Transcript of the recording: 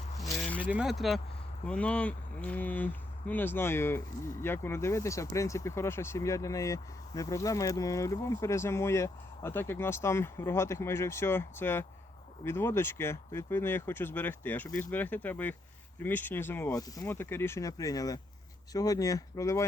Міліметра. Воно, ну не знаю, як воно дивитися. В принципі, хороша сім'я для неї не проблема. Я думаю, воно в будь-якому перезимує. А так як в нас там в рогатих майже все це відводочки, то відповідно я їх хочу зберегти. А щоб їх зберегти, треба їх в приміщенні зимувати. Тому таке рішення прийняли. Сьогодні проливаємо.